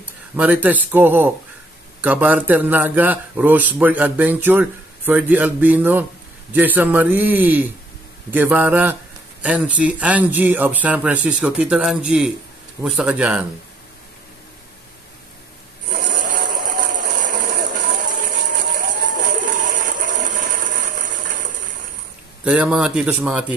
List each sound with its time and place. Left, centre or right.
0.0 s speech: centre
15.9 s a sound: right
22.4 s speech: centre